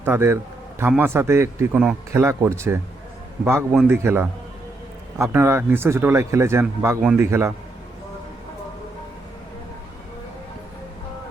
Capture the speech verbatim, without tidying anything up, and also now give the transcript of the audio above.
তাদের ঠাম্মার সাথে একটি কোনো খেলা করছে, বাঘবন্দি খেলা। আপনারা নিশ্চয়ই ছোটোবেলায় খেলেছেন বাঘবন্দি খেলা।